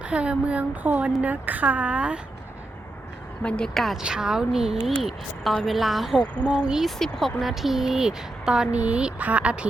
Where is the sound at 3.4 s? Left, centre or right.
Centre.